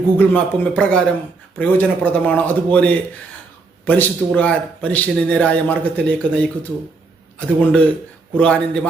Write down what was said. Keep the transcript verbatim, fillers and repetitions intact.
Google മാപ്പും എപ്രകാരം പ്രയോജനപ്രദമാണോ, അതുപോലെ പരിശുദ്ധ ഖുർആൻ മനുഷ്യനെ നേരായ മാർഗത്തിലേക്ക് നയിക്കുന്നു. അതുകൊണ്ട് ഖുർആനിന്റെ.